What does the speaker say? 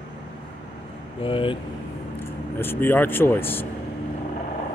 But that should be our choice.